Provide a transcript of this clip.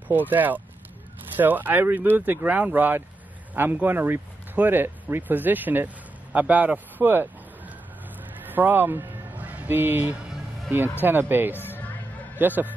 Pulled out. So I removed the ground rod. I'm going to reposition it about a foot from the antenna base. Just a